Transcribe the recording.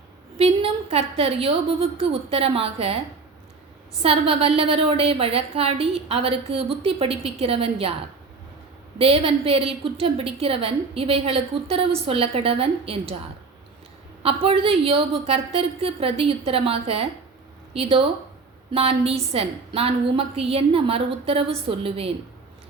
பின்னும் கர்த்தர் யோபுவுக்கு உத்தரமாக, சர்வ வல்லவரோடே வழக்காடி அவருக்கு புத்தி படிப்பிக்கிறவன் யார்? தேவன் பேரில் குற்றம் பிடிக்கிறவன் இவைகளுக்கு உத்தரவு சொல்ல கடவன் என்றார். அப்பொழுது யோபு கர்த்தருக்கு பிரதியுத்தரமாக, இதோ நான் நீசன், நான் உமக்கு என்ன மறு உத்தரவு சொல்லுவேன்?